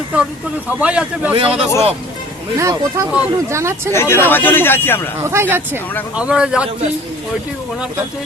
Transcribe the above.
সবাই আছে। উনি আমাদের সব, উনি সব। না, কোথাও তো কোনো জানাচ্ছেন? এই জানাবার জন্যই যাচ্ছি আমরা। কোথায় যাচ্ছেন? আমরা যাচ্ছি ওইটি ওনার কাছে।